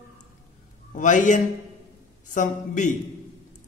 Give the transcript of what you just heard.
Yn some b.